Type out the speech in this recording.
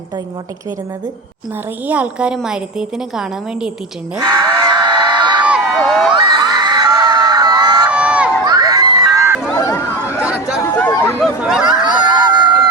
കേട്ടോ ഇങ്ങോട്ടേക്ക് വരുന്നത്. നിറയെ ആൾക്കാർ മാരിത്തെയ്യത്തിനെ കാണാൻ വേണ്ടി എത്തിയിട്ടുണ്ട്.